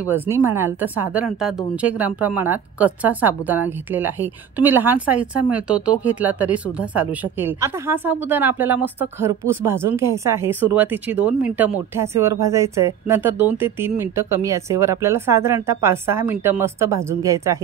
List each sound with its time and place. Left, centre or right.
0.1 s a woman's voice: centre